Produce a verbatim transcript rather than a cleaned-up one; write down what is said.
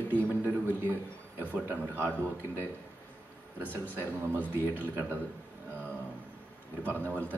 ടീമിന്റെ ഒരു വലിയ എഫേർട്ടാണ്, ഒരു ഹാർഡ് വർക്കിന്റെ റിസൾട്ട്സ് ആയിരുന്നു നമ്മൾ തിയേറ്ററിൽ കണ്ടത്. ഇവർ പറഞ്ഞ പോലെ തന്നെ.